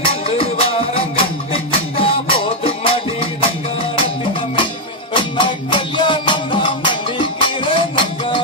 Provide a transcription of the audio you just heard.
கொண்டு வாரம் கட்டிக்கிட்டா போதும் அடி தங்கரத்தினமே. உன்னை கல்யாணம் தான் பண்ணிக்கிறேன். தங்க.